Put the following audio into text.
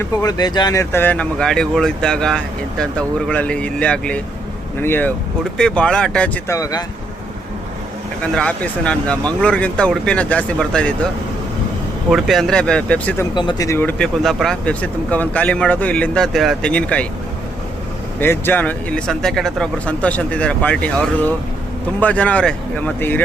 ನೆನಪುಗಳು ಬೇಜಾನ್ ಇರ್ತವೆ ನಮ್ಮ ಗಾಡಿಗಳು ಇದ್ದಾಗ ಎಂತೆಂಥ ಊರುಗಳಲ್ಲಿ. ಇಲ್ಲೇ ಆಗಲಿ, ನನಗೆ ಉಡುಪಿ ಭಾಳ ಅಟ್ಯಾಚ್ ಇತ್ತು ಅವಾಗ. ಯಾಕಂದರೆ ಆಫೀಸು ನಾನು ಮಂಗಳೂರಿಗಿಂತ ಉಡುಪಿನ ಜಾಸ್ತಿ ಬರ್ತಾಯಿದ್ದಿದ್ದು. ಉಡುಪಿ ಅಂದರೆ ಪೆಪ್ಸಿ ತುಂಬ್ಕೊಂಬತ್ತಿದ್ವಿ. ಉಡುಪಿ, ಕುಂದಾಪುರ ಪೆಪ್ಸಿ ತುಂಬ್ಕೊಂಬಂದು ಖಾಲಿ ಮಾಡೋದು. ಇಲ್ಲಿಂದ ತೆಂಗಿನಕಾಯಿ ಬೇಜಾನು. ಇಲ್ಲಿ ಸಂತೆಕಟ್ಟೆ ಹತ್ರ ಒಬ್ಬರು ಸಂತೋಷ್ ಅಂತಿದ್ದಾರೆ ಪಾರ್ಟಿ, ಅವ್ರದ್ದು ತುಂಬ ಜನ ಅವರೇ. ಮತ್ತು.